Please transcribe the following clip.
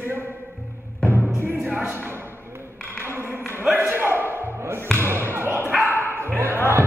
추임새 아시죠? 한번 해보세요. 얼씨구! 좋다!